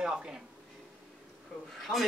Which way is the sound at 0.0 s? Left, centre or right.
Centre.